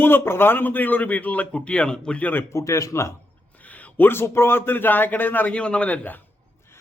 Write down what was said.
3 പ്രധാനമന്ത്രികളുടെ വീട്ടിലുള്ള കുട്ടിയാണ്, വലിയ റെപ്യൂട്ടേഷനാണ്. ഒരു സുപ്രഭാതത്തിൽ ചായക്കടയിൽ നിന്ന് ഇറങ്ങി വന്നവനല്ല.